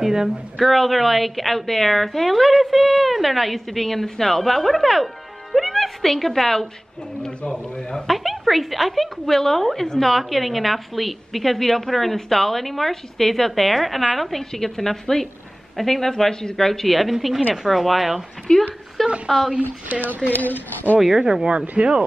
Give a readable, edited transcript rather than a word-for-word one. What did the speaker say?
See them? Girls are like out there saying, let us in. They're not used to being in the snow. But what do you guys think about? I think Willow is not getting enough sleep because we don't put her in the stall anymore. She stays out there and I don't think she gets enough sleep. I think that's why she's grouchy. I've been thinking it for a while. You still, oh, you still do. Oh, yours are warm too.